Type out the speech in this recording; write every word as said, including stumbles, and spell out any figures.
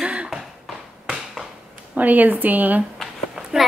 What are you guys doing?